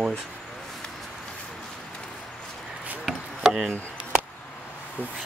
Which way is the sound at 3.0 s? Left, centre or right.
Centre.